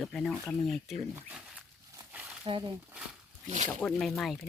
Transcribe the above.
บแล้วเนาะก็ไม่ใหญ่จืด ใช่เลย นี่ก็อดใหม่ๆพี่